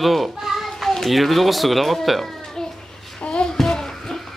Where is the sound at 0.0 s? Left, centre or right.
Centre.